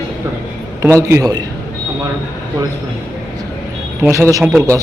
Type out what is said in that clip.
তোমার কি হয়? আমার কলেজ ফ্রেন্ড। তোমার সাথে সম্পর্ক আছে?